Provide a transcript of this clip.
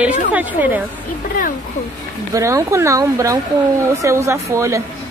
Eles não faz diferença. E branco? Branco não, branco você usa a folha.